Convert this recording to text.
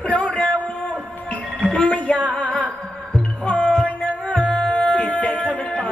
เพราะเรา ไม่อยาก คอยนาน จิตใจคนมัน